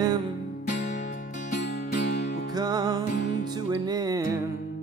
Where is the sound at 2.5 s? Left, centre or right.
Centre.